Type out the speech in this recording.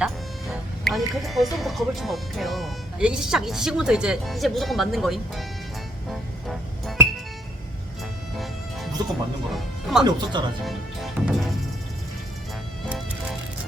아니, 그렇게 벌써부터 겁을 주면 어떡해요. 예, 이제 시작. 이제 지금부터 이제 무조건 맞는 거임. 무조건 맞는 거라고. 조건이 없었잖아 지금.